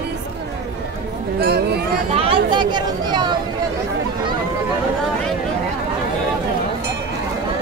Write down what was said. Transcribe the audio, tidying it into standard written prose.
దగ్గర ఉంది.